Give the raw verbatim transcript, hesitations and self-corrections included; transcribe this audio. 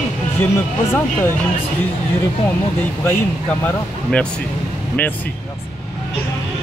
Je me présente, je, me, je, je réponds au nom d'Ibrahim Kamara. Merci. Merci. Merci.